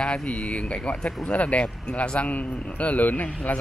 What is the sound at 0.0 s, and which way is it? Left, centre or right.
Speech, left.